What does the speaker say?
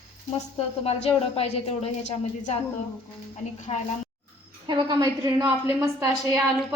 मस्त तुम्हाला जेवढं पाहिजे तेवढं ह्याच्यामध्ये जातं आणि खायला. हे बघा मैत्रिणी, आपले मस्त असे आलू.